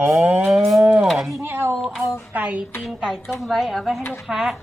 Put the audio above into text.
อ๋อ แล้วทีนี้เอาไก่ตีนไก่ต้มไว้เอาไว้ให้ลูกค้า